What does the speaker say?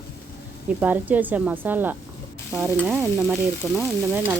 இப்போ அரைச்சி வச்ச மசாலா பாருங்கள், இந்த மாதிரி இருக்கணும். இந்த மாதிரி நல்லா.